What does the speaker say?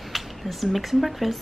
Let's make some breakfast.